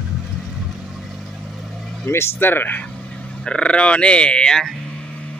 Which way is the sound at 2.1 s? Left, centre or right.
Left.